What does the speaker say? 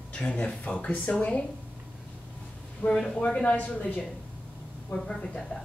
Turn their focus away? We're an organized religion. We're perfect at that.